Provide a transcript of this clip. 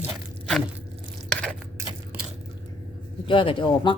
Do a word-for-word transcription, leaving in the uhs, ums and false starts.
นี่ จ้อยก็จะออกมา